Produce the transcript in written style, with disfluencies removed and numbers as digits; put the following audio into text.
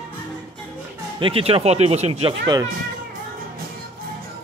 Vem aqui tirar foto aí você no Jack Sparrow.